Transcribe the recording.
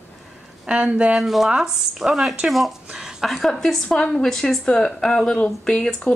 And then last, oh no, two more. I got this one, which is the little bee. It's called